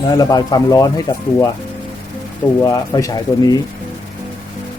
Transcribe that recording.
นะระบายความร้อนให้กับตัวไฟฉายตัวนี้